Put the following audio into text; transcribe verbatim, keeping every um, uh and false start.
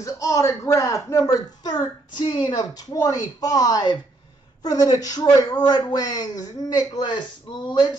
Autograph number thirteen of twenty-five for the Detroit Red Wings, Nicklas Lidstrom.